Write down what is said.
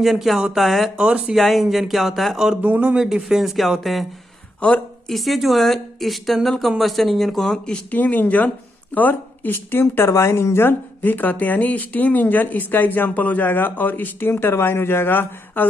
Engine क्या होता है और सीआई इंजन क्या होता है और दोनों में डिफरेंस क्या होते हैं। और इसे जो है external combustion engine को हम स्टीम इंजन और steam turbine engine भी कहते हैं, यानी स्टीम इंजन इसका एग्जाम्पल हो जाएगा और स्टीम टरबाइन हो जाएगा।